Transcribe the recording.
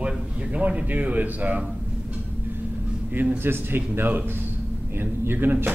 What you're going to do is you're going to just take notes, and you're going to